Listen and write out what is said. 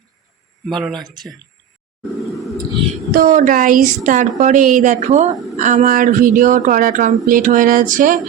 ভালো লাগছে। তো গাইস, তারপরে এই দেখো আমার ভিডিও করা কমপ্লিট হয়ে গেছে।